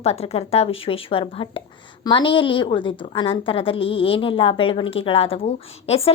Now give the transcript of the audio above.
ಪತ್ರಕರ್ತ ವಿಶ್ವೇಶ್ವರ್ ಭಟ್ ಮನೆಯಲ್ಲಿ ಉಳಿದಿದ್ರು. ಅನಂತರದಲ್ಲಿ ಏನೆಲ್ಲ ಬೆಳವಣಿಗೆಗಳಾದವು? ಎಸ್.ಎಲ್.